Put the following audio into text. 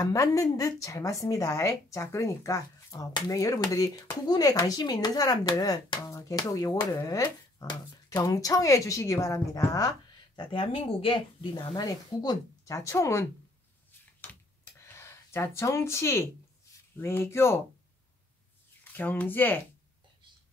안 맞는 듯 잘 맞습니다. 자, 그러니까 분명히 여러분들이 국운에 관심이 있는 사람들은 계속 요거를 경청해 주시기 바랍니다. 자, 대한민국의 우리 남한의 국운, 자, 총운, 자, 정치, 외교, 경제,